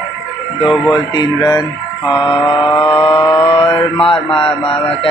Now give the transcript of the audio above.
2 ball 3 run और मार मार मार।